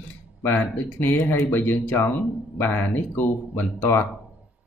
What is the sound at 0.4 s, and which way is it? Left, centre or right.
Speech, left.